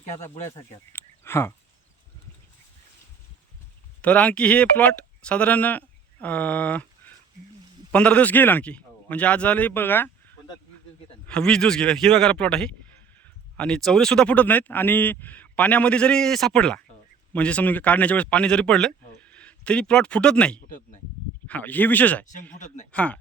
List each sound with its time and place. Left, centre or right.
0.9 s a sound: centre
4.0 s speech: centre
20.7 s speech: left
21.4 s speech: centre
22.5 s speech: left
22.9 s speech: centre